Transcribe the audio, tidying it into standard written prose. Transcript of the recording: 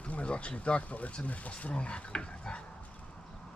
Tu my zaczli tak, to lecymy w ta strōna, kurde, tak.